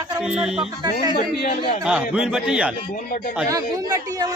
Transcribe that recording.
భూమిని బట్టి ఇవ్వాలి. అది. భూమి బట్టి.